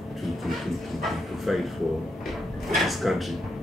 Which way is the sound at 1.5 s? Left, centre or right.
Centre.